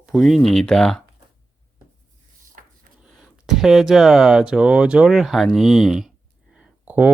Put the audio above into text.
부인이다. 태자조졸하니.